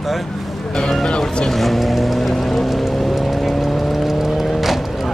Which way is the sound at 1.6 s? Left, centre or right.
Centre.